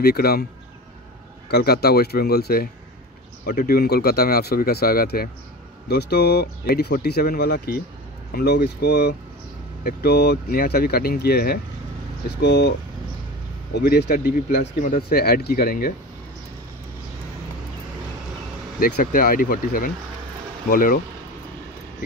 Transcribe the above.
Vikram, Calcutta waste Bengal से auto tune Kolkata में आप सभी का स्वागत है। दोस्तों ID 47 वाला की हम लोग इसको एक तो नया चाबी कटिंग किए हैं, इसको OBD star DP plus की मदद से ऐड की करेंगे। देख सकते हैं ID 47 Bolero.